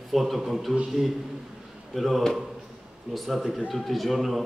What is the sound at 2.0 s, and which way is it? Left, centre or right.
A man's voice, centre.